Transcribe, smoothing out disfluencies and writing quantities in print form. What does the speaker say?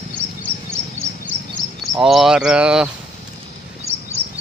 और।